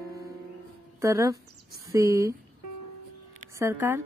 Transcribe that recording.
तरफ से सरकार।